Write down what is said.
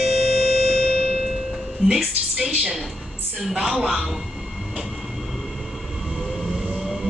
Next station, Sembawang.